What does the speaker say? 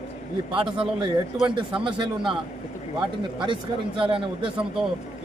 ఈ పాఠశాలలో ఎటువంటి సమస్యలు ఉన్నా వాటిని పరిష్కరించాలి అనే ఉద్దేశంతో.